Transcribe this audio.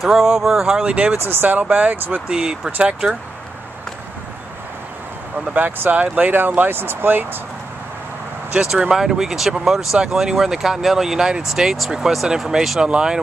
Throw over Harley Davidson saddlebags with the protector on the back side. Lay down license plate. Just a reminder, we can ship a motorcycle anywhere in the continental United States. Request that information online.